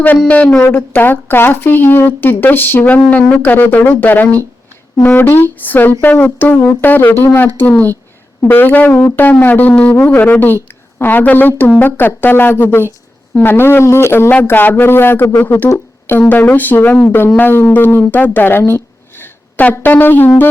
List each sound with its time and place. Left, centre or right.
0.3 s speech: centre
19.2 s a sound: left
19.7 s speech: left